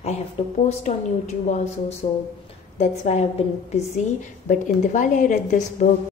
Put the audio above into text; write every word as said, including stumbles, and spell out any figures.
I have to post on YouTube also, so that's why I've been busy. But in Diwali I read this book.